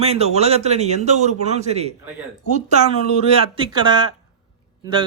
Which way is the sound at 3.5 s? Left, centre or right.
Centre.